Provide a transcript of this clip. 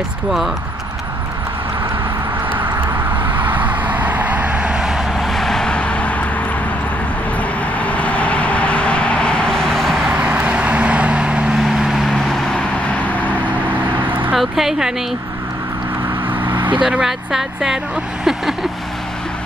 Walk. Okay, honey. You gonna ride side saddle?